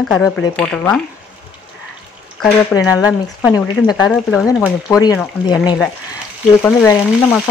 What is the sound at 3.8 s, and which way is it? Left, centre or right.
Speech, centre.